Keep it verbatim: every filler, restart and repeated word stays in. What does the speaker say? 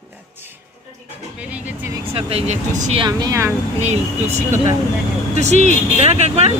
যাচ্ছি, বেরিয়ে গেছি রিক্সাতে। যে টুসি, আমি আর নীল। টুসি কোথায়? টুসি, দেখ একবার।